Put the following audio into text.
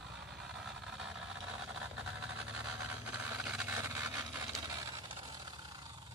(no speech)